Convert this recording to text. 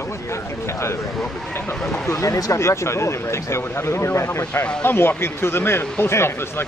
I grew up in Canada. I went to a little And it's got direct control village. I didn't even think they would have it. I'm walking to the post office like.